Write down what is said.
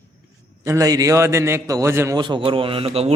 એટલે એ રેવા દે ને, એક તો વજન ઓછો કરવાનો, નકર.